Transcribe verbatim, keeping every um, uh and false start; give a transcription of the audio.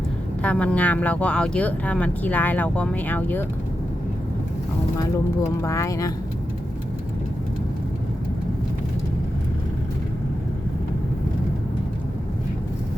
ถ้ามันงามเราก็เอาเยอะ ถ้ามันขี้ลายเราก็ไม่เอาเยอะ เอามารวมๆไว้นะ